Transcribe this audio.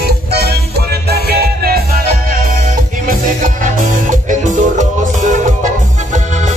No importa que resbalara y me secara en tu rostro.